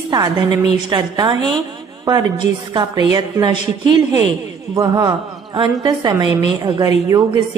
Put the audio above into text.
साधन में श्रद्धा है, पर जिसका प्रयत्न शिथिल है, वह अंत समय में अगर योग से।